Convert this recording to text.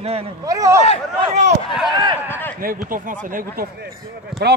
Не, не. Не е готов, Маса, не е готов. Браво.